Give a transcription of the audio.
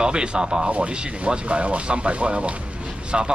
我买300好无？你信任我一届好无？300块好无？300。